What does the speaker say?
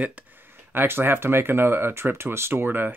I actually have to make another trip to a store to